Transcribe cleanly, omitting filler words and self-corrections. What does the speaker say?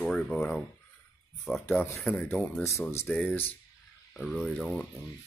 Story about how fucked up, and I don't miss those days. I really don't.